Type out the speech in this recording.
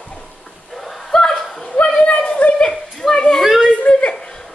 What? Why did I just leave it? Why did I just leave it?